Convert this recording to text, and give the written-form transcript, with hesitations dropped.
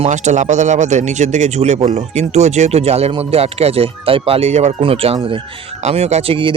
মাছটা লাফাতে লাফাতে নিচের দিকে ঝুলে পড়লো, কিন্তু ও যেহেতু জালের মধ্যে আটকে আছে তাই পালিয়ে যাওয়ার কোনো চান্স নেই। আমিও কাছে গিয়ে।